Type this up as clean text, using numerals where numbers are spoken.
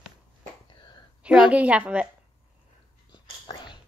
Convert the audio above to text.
Here, I'll give you half of it. Okay.